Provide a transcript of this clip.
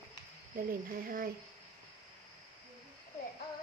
Lê liền 22.